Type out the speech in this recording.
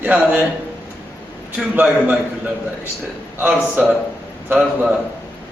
Yani tüm gayrimenkullerde işte arsa, tarla,